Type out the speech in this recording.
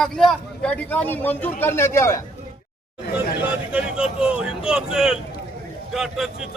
मागण्या त्या ठिकाणी मंजूर करण्यात याव्या. जिल्हाधिकारी जर तो हिंदू असेल, त्या ट्रस्टीचा.